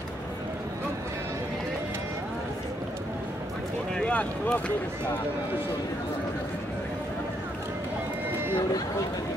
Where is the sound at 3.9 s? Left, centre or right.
Centre.